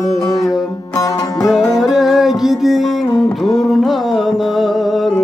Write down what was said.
Yare gidin turnalar.